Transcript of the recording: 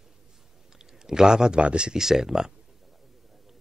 Glava 27.